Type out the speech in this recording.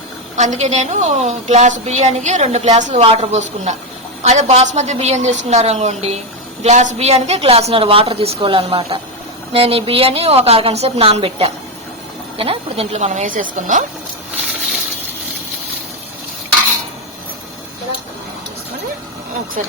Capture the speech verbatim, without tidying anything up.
అందుకే నేను గ్లాసు బియ్యానికి రెండు గ్లాసులు వాటర్ పోసుకున్నా. అదే బాస్మతి బియ్యం తీసుకున్నారు అనుకోండి, గ్లాసు బియ్యానికి గ్లాసున్నర వాటర్ తీసుకోవాలన్నమాట. నేను ఈ బియ్యాన్ని ఒక అరగంట సేపు నానబెట్టా. ఓకేనా? ఇప్పుడు దీంట్లో మనం వేసేసుకుందాం. వేసుకొని ఒకసారి.